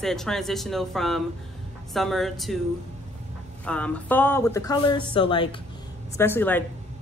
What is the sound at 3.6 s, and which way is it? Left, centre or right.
Speech, centre.